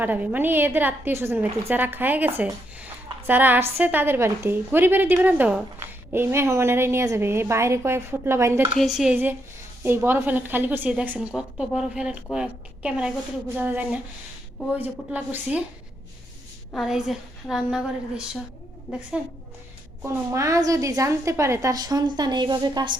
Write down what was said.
পাঠাবে, মানে এদের আত্মীয় স্বজন বাড়িতে যারা খায় গেছে, যারা আসছে তাদের বাড়িতেই, গরিবের দিবে না তো, এই মেহমানেরাই নিয়ে যাবে। এই বাইরে কয়েক ফুটলা বাইন্দা থুয়েছি, এই যে এই বড় ফ্ল্যাট খালি করছি, দেখছেন কত বড় ফ্ল্যাট, ক্যামেরায় কতটুকু বোঝা যায় না। ওই যে পুটলা করছি। আর এই যে রান্নাঘরের দৃশ্য দেখছেন। কোনো মা যদি জানতে পারে তার সন্তান এইভাবে কাজ।